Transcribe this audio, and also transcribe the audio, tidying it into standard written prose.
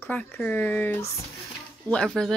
Crackers, whatever.